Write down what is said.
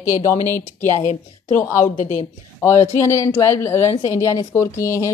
कि डोमिनेट किया है throughout the day. और 312 रन से इंडिया ने स्कोर किए हैं।